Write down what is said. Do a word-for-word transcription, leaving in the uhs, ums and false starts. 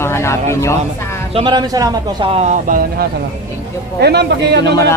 Hanapin nyo. So maraming salamat po sa bayan ha. Salamat. Thank you po. Eh ma'am, paki ano na.